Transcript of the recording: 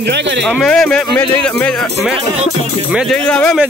मैं जई रहा। मैं।